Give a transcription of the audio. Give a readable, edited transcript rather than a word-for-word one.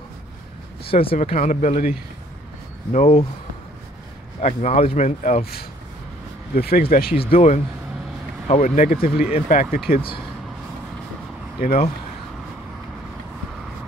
Sense of accountability, no acknowledgement of the things that she's doing, how it negatively impacts the kids, you know.